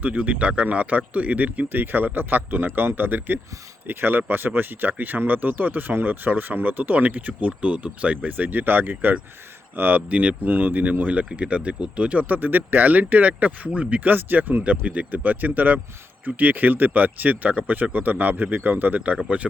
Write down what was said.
যদি টাকা না থাকতো এদের কিন্তু এই খেলাটা থাকতো না, কারণ তাদেরকে এই খেলার পাশাপাশি চাকরি সামলাতে হতো, হয়তো সংসারও সামলাতে হতো, অনেক কিছু করতে হতো side by side, যেটা আগেকার দিনে পুরোনো দিনে মহিলা ক্রিকেটারদের করতে হয়েছে। অর্থাৎ এদের ট্যালেন্টের একটা ফুল বিকাশ যে এখন আপনি দেখতে পাচ্ছেন, তারা চুটিয়ে খেলতে পারছে টাকা পয়সার কথা না ভেবে, কারণ তাদের টাকা পয়সা।